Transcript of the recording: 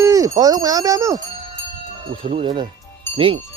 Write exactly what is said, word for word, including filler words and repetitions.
พอลูกไม่เอาไม่เอาไม่เอา อู้ทะลุเลยนะ มิ่ง